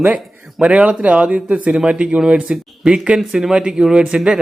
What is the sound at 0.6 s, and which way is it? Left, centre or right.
Speech, right.